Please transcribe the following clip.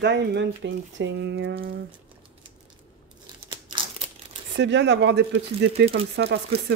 Diamond Painting. C'est bien d'avoir des petits DP comme ça parce que c'est